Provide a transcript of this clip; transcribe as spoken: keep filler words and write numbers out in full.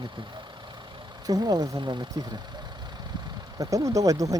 Не понял. Чого гнали за нами, тігри? Так, а ну давай доганяй.